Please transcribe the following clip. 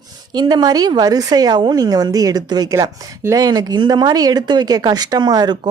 இந்த மாதிரி வரிசையாகவும் நீங்கள் வந்து எடுத்து வைக்கலாம். இல்லை எனக்கு இந்த மாதிரி எடுத்து வைக்க கஷ்டமாக இருக்கும்.